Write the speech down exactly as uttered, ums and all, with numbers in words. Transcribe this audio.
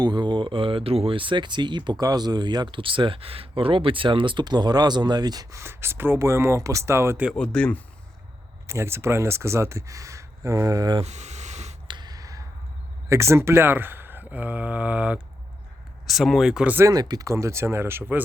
Другого, е, другої секції і показую, як тут все робиться. Наступного разу навіть спробуємо поставити один, як це правильно сказати, е, екземпляр е, самої корзини під кондиціонери, щоб ви